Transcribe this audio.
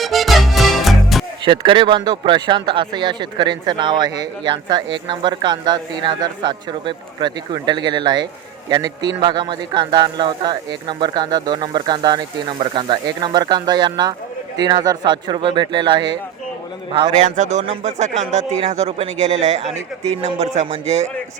शेतकरी बांधव, प्रशांत असं या शेतकऱ्यांचं नाव आहे. यांचा एक नंबर कांदा 3700 रुपये प्रति क्विंटल गेलेला आहे. यांनी तीन भागामध्ये कांदा आणला होता, एक नंबर कांदा, दोन नंबर कांदा आणि तीन नंबर कांदा. एक नंबर कांदा यांना 3700 रुपये भेटलेला आहे भाव. यांचा दोन नंबरचा कांदा 3000 रुपयाने गेलेला आहे आणि तीन नंबरचा म्हणजे.